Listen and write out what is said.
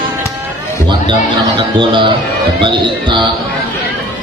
Wanda menyelamatkan bola, kembali Intan.